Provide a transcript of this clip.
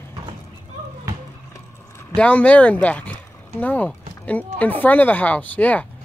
Down there and back. No, in front of the house, yeah.